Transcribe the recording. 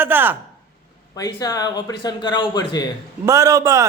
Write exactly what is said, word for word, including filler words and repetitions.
હતા? પૈસા, ઓપરેશન કરાવવું પડશે. બરોબર.